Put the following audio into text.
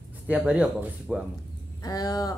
Setiap hari apa kesibukanmu?